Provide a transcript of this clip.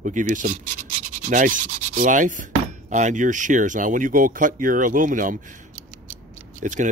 Will give you some nice life on your shears. Now, when you go cut your aluminum, it's